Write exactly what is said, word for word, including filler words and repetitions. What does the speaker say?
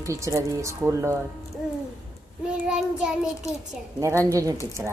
Teacher అది స్కూల్లో? Niranjani teacher. Niranjani టీచరా?